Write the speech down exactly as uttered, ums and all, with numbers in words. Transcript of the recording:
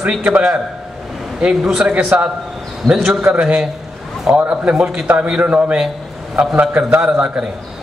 तफरीक के बगैर एक दूसरे के साथ मिलजुल कर रहें और अपने मुल्क की तामीर नौ में अपना किरदार अदा करें।